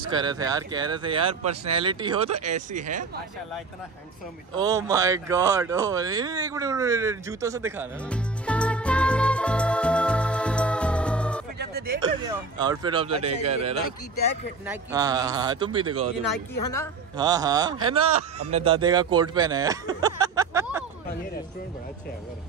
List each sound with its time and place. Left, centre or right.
0.1 s speech: centre
1.4 s speech: right
1.7 s speech: centre
4.6 s speech: centre
8.1 s music: centre
11.5 s music: right
12.0 s speech: centre
14.7 s speech: centre
17.2 s speech: centre
18.0 s speech: right
18.5 s speech: centre